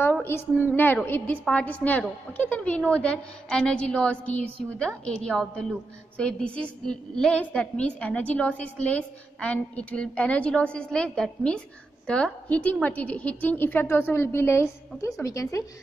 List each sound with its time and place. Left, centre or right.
0.2 s a woman's voice: left